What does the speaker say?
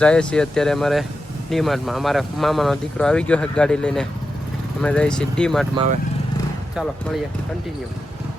જાય છીએ અત્યારે અમારે ડીમાર્ટમાં. અમારા મામાનો દીકરો આવી ગયો છે ગાડી લઈને. અમે જઈએ છીએ ડીમાર્ટમાં. હવે ચાલો મળીએ, કન્ટિન્યુ.